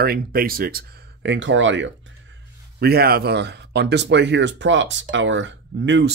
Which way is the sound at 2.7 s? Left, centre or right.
Right.